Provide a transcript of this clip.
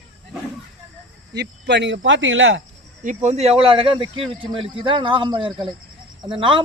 இப்போ நீங்கள் பார்த்தீங்களா, இப்போ வந்து எவ்வளோ அழகாக அந்த கீழ் உச்சி மேலுச்சி தான் நாகமணியர் கலை. அந்த.